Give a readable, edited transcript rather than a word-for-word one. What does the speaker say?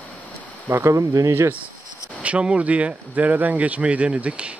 Bakalım deneyeceğiz. Çamur diye dereden geçmeyi denedik.